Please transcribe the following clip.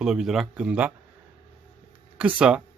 Yapılabilir hakkında kısa.